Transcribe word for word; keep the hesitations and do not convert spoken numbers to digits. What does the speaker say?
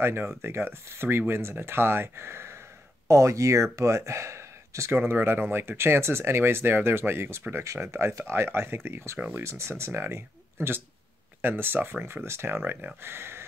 I know they got three wins and a tie all year, but just going on the road, I don't like their chances. Anyways, there, there's my Eagles prediction. I, I, I think the Eagles are gonna lose in Cincinnati and just end the suffering for this town right now.